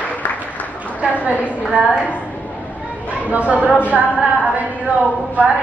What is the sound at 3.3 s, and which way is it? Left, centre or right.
Speech, right.